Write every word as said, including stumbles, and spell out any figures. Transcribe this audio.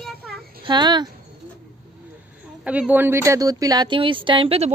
हाँ अभी बोर्नवीटा दूध पिलाती हूँ इस टाइम पे तो।